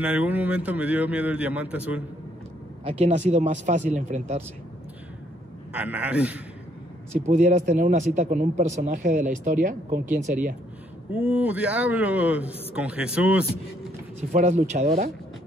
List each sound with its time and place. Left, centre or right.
0.0 s a man's voice: centre
2.8 s speech: right
5.7 s a man's voice: centre
7.2 s speech: right
11.1 s a man's voice: centre
14.3 s speech: right